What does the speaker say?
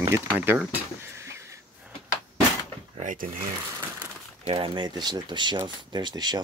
Get my dirt right in here. Here I made this little shelf. There's the shelf.